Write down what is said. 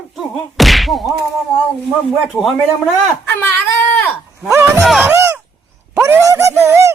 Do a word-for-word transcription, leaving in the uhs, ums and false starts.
ઠુહો ઠુહો ઠુહા મેલે હમણાં. આ મારા. પરિવાર.